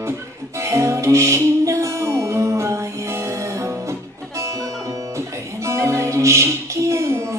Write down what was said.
How does she know who I am? And why does she give?